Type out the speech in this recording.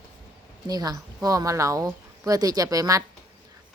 นี่ค่ะ พ่อมาเหลาเพื่อที่จะไปมัด